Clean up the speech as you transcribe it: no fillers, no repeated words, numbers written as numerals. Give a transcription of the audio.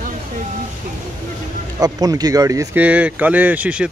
अब पुन की गाड़ी, इसके काले शीशे।